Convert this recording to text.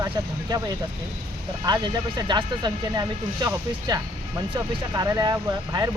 अशा धमक्या येत असतील तर आज याच्यापेक्षा जास्त संख्येने आम्ही तुमच्या ऑफिसच्या, मनसे ऑफिसच्या कार्यालयाबाहेर.